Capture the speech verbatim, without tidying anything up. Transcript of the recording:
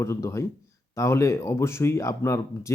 পর্যন্ত হয়, তাহলে অবশ্যই আপনার যে।